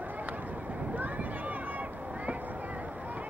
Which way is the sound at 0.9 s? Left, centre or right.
Right.